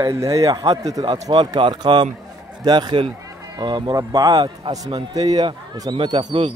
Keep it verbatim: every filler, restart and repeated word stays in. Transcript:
اللي هي حطت الأطفال كأرقام داخل مربعات أسمنتية وسمتها فلوس.